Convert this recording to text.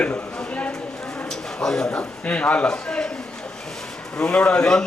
హాల్లో రూమ్లో కూడా.